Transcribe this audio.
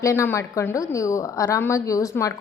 ಅಪ್ಲೈನ ಮಾಡಿಕೊಂಡು ನೀವು ಆರಾಮಾಗಿ ಯೂಸ್.